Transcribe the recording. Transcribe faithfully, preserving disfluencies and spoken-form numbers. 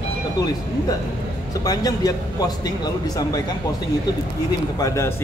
Tertulis. Enggak. Sepanjang dia posting lalu disampaikan posting itu dikirim kepada si